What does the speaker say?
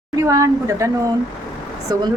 Everyone, good afternoon. So বন্ধুরা।